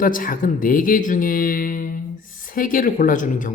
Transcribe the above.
작은 4개 중에 3개를 골라주는 경우.